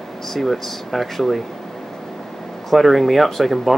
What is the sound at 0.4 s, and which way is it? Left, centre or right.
Speech, centre.